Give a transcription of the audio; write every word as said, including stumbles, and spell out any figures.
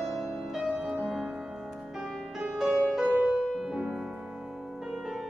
(no speech)